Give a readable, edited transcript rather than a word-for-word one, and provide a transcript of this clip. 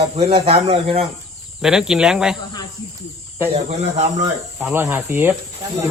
พื้นละ300พี่น้อง ได้น้ำกินแรงไป แต่พื้นละ300 350